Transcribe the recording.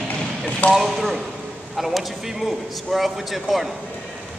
And follow through. I don't want your feet moving. Square off with your partner.